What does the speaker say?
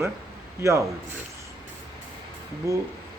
Yağ uyguluyoruz. Bu